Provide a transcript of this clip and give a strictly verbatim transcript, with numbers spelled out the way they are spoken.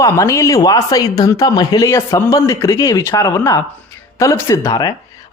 ಆ ಮನೆಯಲ್ಲಿ ವಾಸ ಇದ್ದಂಥ ಮಹಿಳೆಯ ಸಂಬಂಧಿಕರಿಗೆ ಈ ವಿಚಾರವನ್ನ ತಲುಪಿಸಿದ್ದಾರೆ.